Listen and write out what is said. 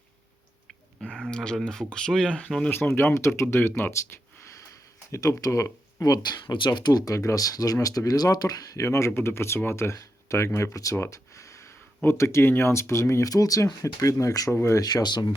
На жаль, не фокусує. Ну, одним словом, діаметр тут 19. І тобто, от оця втулка якраз зажме стабілізатор, і вона вже буде працювати так, як має працювати. От такий нюанс по заміні втулці. Відповідно, якщо ви часом